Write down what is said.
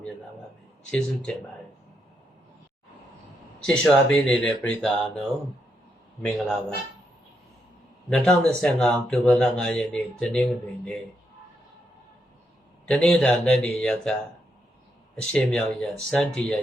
မြင်လာပါမယ်။ကျေးဇူးတင်ပါတယ်။ကြည့်ရှုအားပေးနေတဲ့ပရိသတ်အားလုံးမင်္ဂလာပါ။2025အောက်တိုဘာလ5ရက်နေ့တနင်္ဂနွေနေ့တနေ့တာလက်နေရက်ကအရှေ့မြောက်ရပ်စန္ဒီရ။